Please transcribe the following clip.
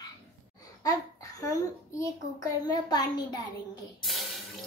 अब हम ये कुकर में पानी डालेंगे।